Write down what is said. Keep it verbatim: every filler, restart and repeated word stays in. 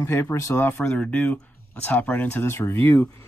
Paper. So without further ado, let's hop right into this review.